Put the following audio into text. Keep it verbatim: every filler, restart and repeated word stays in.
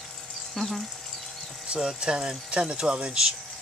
Mm-hmm. It's a ten and ten to twelve inch.